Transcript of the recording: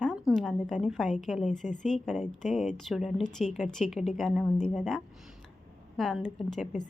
అందుకని 5కే లేసేసి ఇక్కడైతే చూడండి చీకటి చీకటిగానే ఉంది కదా, అందుకని చెప్పేసి.